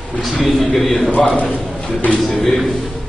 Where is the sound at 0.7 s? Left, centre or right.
Centre.